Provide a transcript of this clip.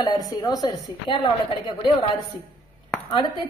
அரிசி, ரோஸ் அரிசி, கேரளாவில் கிடைக்கக்கூடிய ஒரு அரிசி. அடுத்து